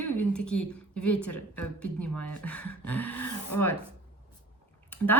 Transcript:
Він такий вітер піднімає. От.